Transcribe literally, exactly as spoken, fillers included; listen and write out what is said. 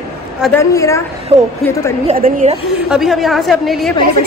अदन ये रहा, ओ ये तो तन्वी, अदन ये रहा। अभी हम यहाँ से अपने लिए पहले।